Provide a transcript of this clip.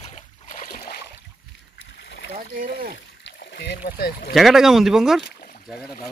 জায়গাটা কেমন দীপঙ্কর? জায়গাটা।